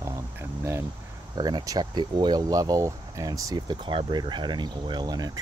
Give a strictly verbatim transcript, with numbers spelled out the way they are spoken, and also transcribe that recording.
Um, and then we're gonna check the oil level and see if the carburetor had any oil in it.